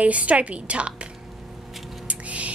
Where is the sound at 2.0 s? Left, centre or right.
Right.